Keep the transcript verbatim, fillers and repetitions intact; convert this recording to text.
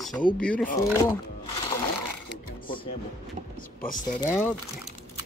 So beautiful. Oh, uh, Fort Campbell. Let's bust that out.